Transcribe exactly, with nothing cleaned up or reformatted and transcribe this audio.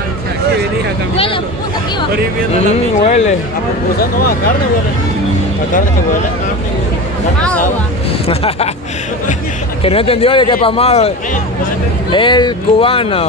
Aquí venía caminando. Mm, huele. A pupusa no, a carne huele. A carne que huele. Carne asada. Que no entendió de qué pamado. El cubano.